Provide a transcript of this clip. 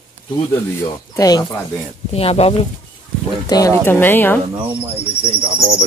Tudo ali, ó. Tem. Lá pra dentro. Tem abóbora. Tem ali também, ó. Não, mas tem abóbora.